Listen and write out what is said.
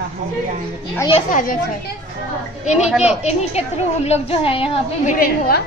और ये साजन सर, इन्हीं के थ्रू हम लोग जो है यहाँ पे मीटिंग हुआ।